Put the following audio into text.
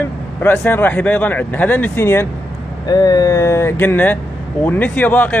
راسا راح يبيضن عندنا. هذين الاثنين قلنا، والنثيه باقية.